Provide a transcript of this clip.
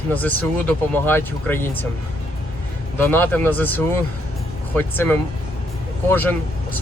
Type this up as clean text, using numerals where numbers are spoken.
На ЗСУ, допомагати українцям. Донатим на ЗСУ, хоч цим кожен.